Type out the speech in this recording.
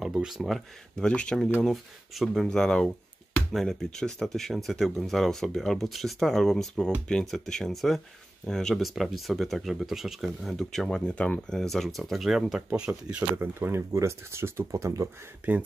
Albo już smar. 20 milionów, przód bym zalał najlepiej 300 tysięcy, tył bym zalał sobie albo 300, albo bym spróbował 500 tysięcy, żeby sprawdzić sobie tak, żeby troszeczkę dupcią ładnie tam zarzucał. Także ja bym tak poszedł i szedł ewentualnie w górę z tych 300, potem do 500.